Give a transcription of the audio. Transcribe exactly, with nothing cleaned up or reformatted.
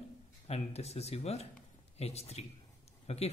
and this is your H three. Okay.